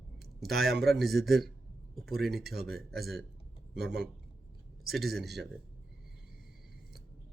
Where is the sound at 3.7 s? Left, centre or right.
Right.